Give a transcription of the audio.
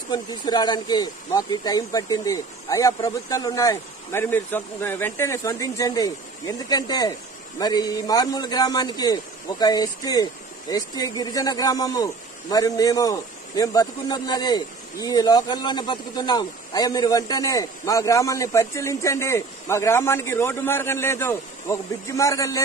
తీసుకురావడానికి మాకు ఈ టైం పట్టింది. అయ్యా ప్రభుత్వాలు ఉన్నాయి, మరి మీరు వెంటనే స్పందించండి. ఎందుకంటే మరి ఈ మారుమూల గ్రామానికి ఒక ఎస్టీ గిరిజన గ్రామము. మరి మేము బతుకున్నది ఈ లోకంలోనే బతుకుతున్నాం. అయ్యా మీరు వెంటనే మా గ్రామాన్ని పరిశీలించండి. మా గ్రామానికి రోడ్డు మార్గం లేదు, ఒక బ్రిడ్జి మార్గం లేదు.